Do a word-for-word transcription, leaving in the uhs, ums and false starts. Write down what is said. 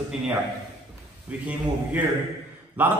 Yeah, we came over here. A lot of